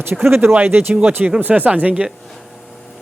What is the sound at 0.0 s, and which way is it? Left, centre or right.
Speech, right.